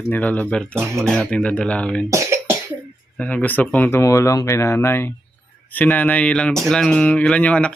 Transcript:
Ni Lolo Berto, muli nating dadalawin. Gusto pong tumulong kay nanay. Si nanay, ilan yung anak?